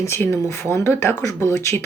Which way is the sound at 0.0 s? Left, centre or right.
Left.